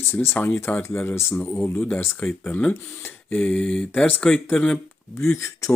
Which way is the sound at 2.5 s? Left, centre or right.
Left.